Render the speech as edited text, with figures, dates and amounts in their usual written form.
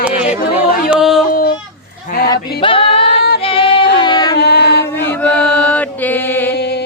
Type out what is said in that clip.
To you. Happy birthday, happy birthday.